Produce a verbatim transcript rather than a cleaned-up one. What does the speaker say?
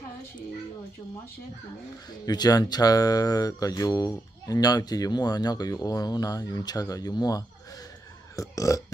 Dù chân chơi có dù nhau chỉ dù mua nhau có dù ô nó dù chơi có dù mua.